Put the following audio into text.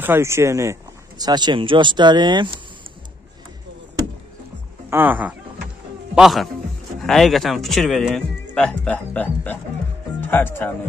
Arxa yükünü çəkim, göstərim. Aha. Baxın. Həqiqətən fikir verin. Bəh, bəh, bəh, bəh. Tərtəmiz.